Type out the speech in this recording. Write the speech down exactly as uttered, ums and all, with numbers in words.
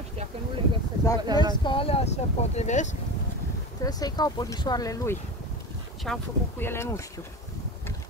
Ăștia, că nu le găsesc. Dar crezi că alea se potrivesc? Trebuie să-i caut polișoarele lui. Ce am făcut cu ele nu știu.